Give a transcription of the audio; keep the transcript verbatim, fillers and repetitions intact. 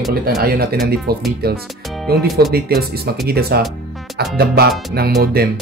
Palitan, ayaw natin ng default details. Yung default details is makikita sa at the back ng modem.